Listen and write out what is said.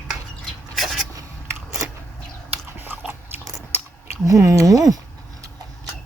อื้อหือ